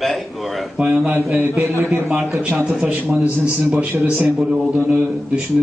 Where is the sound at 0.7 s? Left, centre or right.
Centre.